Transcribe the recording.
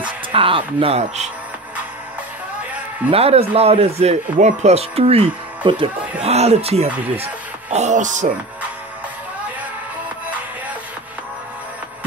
Top notch. Not as loud as the OnePlus 3, but the quality of it is awesome.